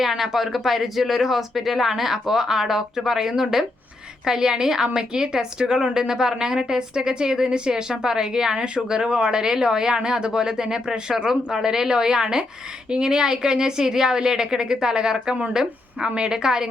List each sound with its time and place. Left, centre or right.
0.1 s a woman's voice: centre